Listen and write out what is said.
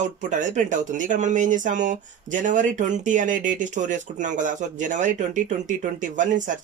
Output అనేది print అవుతుంది. ఇక్కడ మనం ఏం చేసాము, జనవరి 20 అనే డేట్ స్టోర్ చేసుకుంటున్నాం కదా. సో జనవరి 20, 2021 సెర్చ్.